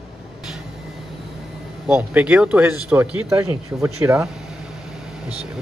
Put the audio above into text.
Bom, peguei outro resistor aqui, tá, gente? Eu vou tirar.